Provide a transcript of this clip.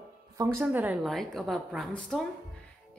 Function that I like about brownstone.